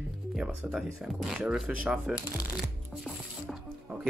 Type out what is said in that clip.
Ja, was war das jetzt für ein komischer Riffle Shuffle? Okay.